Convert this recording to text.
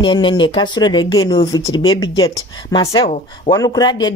Ne ka soro reggae no ofikyiri Baby Jet Marcel wɔn koraa deɛ.